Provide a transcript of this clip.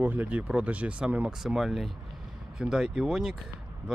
Огляді продажі самий максимальний Hyundai Ioniq.